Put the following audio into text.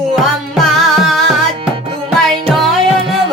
মুহাম্মদ, তোমায় নয়ন।